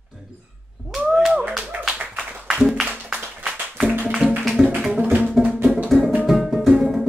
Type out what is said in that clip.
Thank you.